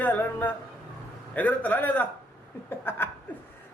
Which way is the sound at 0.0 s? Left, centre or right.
Left.